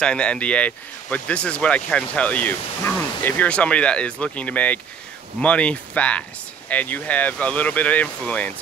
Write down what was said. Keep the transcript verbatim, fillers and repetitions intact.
Sign the N D A, but this is what I can tell you. If you're somebody that is looking to make money fast and you have a little bit of influence.